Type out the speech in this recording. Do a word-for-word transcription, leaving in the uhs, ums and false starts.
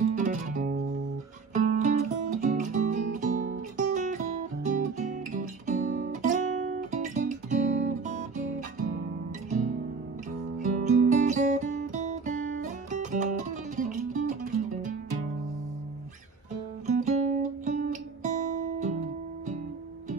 (no speech)